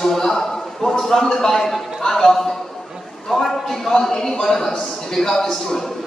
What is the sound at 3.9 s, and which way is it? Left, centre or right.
A woman's voice, centre.